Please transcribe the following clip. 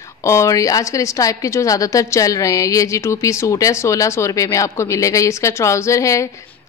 और आजकल इस टाइप के जो ज़्यादातर चल रहे हैं। ये जी 2 पीस सूट है, 1600 रुपये में आपको मिलेगा। ये इसका ट्राउज़र है।